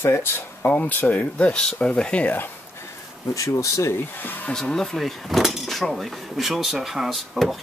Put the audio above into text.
Fit onto this over here, which you will see is a lovely trolley, which also has a locking.